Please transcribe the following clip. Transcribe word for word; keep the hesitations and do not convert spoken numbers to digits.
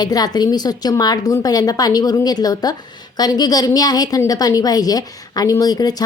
रात्री मी स्वच्छ माठ धुवून पहिल्यांदा पाणी भरून घेतलं होतं, कारण की गरमी आहे, थंड पाणी पाहिजे. आणि मग इकडे छान.